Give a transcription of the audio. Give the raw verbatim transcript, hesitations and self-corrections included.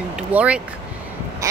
Dwarwick.